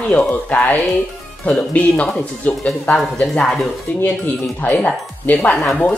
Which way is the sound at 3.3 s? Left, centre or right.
Centre.